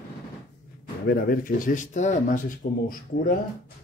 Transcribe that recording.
A ver, ¿qué es esta? Además es como oscura.